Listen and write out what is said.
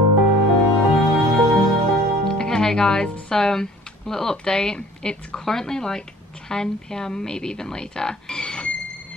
Okay, hey guys, so a little update. It's currently like 10 p.m., maybe even later.